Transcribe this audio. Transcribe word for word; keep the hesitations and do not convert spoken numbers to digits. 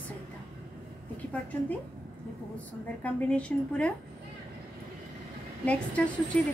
ସହିତ ଦେଖିପାରୁଛନ୍ତି, ବହୁତ ସୁନ୍ଦର କମ୍ବିନେସନ୍ ପୁରା। ନେକ୍ସଟ ଆସୁଛି।